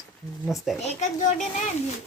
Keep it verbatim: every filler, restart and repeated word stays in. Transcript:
मस्त आहे. एकच जोडी नाही आणली.